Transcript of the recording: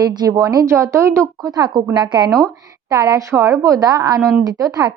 জীবনে যতই দুঃখ থাকুক না কেন, তারা সর্বদা আনন্দিত থাকে।